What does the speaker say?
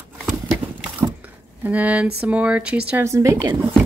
And then some more cheese tabs and bacon.